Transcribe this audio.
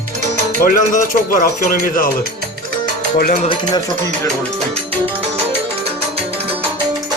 Hollanda'da çok var Afyon Emirdağlı. Hollanda'dakiler çok iyi bilir bu ritmi.